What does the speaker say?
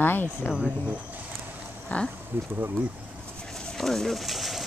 Nice over here. Huh? Nipa hut roof. Oh, look.